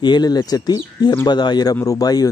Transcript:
7,80,000 ரூபாய்.